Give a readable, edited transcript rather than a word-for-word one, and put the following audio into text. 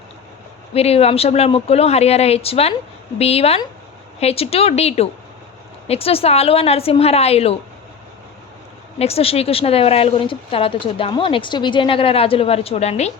వీరి వంశంలో ముక్కులు Harihara H1, B1, H2, D2. Next Saluva Narasimharayalu. Next శ్రీకృష్ణదేవరాయల గురించి తర్వాత చూద్దాము. నెక్స్ట్ విజయనగర రాజుల వారు చూడండి.